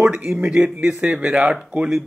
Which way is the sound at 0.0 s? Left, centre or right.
Centre.